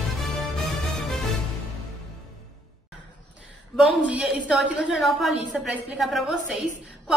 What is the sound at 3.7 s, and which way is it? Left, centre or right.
A woman's voice, centre.